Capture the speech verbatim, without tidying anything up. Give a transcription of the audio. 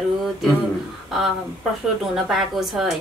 त्यो प्रस्फुट हुन पाएको छ।